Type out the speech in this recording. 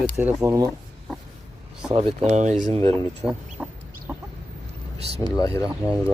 Telefonumu sabitlememe izin verin lütfen. Bismillahirrahmanirrahim.